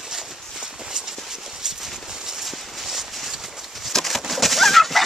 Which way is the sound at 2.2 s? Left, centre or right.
Centre.